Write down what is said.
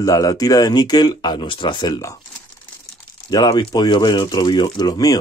La tira de níquel a nuestra celda. Ya la habéis podido ver en otro vídeo de los míos.